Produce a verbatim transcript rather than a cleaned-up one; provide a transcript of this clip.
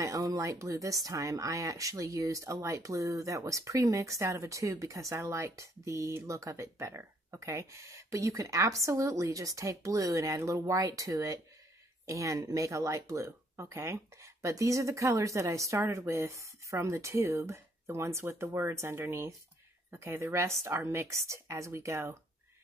My own light blue this time. I actually used a light blue that was pre-mixed out of a tube because I liked the look of it better, okay? But you can absolutely just take blue and add a little white to it and make a light blue, okay? But these are the colors that I started with from the tube, the ones with the words underneath. Okay, the rest are mixed as we go.